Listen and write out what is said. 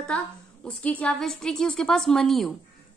था, उसकी क्या विश थी कि उसके पास मनी हो।